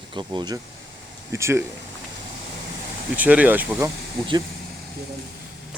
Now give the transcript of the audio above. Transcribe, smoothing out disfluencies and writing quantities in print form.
Kapı olacak. İçeriye aç bakalım. Bu kim?